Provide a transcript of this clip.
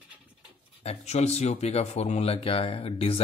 Actual COP का formula क्या है?